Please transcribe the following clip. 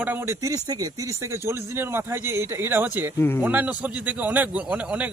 মোটামুটি 30 থেকে 40 দিনের মাথায় যে এটা হচ্ছে, অন্যান্য সবজি থেকে অনেক অনেক অনেক।